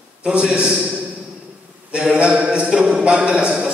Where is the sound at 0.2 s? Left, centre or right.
Centre.